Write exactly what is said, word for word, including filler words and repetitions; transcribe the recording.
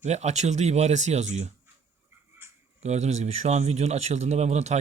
Ve açıldı ibaresi yazıyor. Gördüğünüz gibi şu an videonun açıldığında ben buradan takip